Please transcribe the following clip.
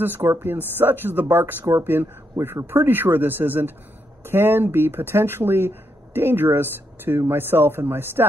Of scorpions, such as the bark scorpion, which we're pretty sure this isn't, can be potentially dangerous to myself and my staff.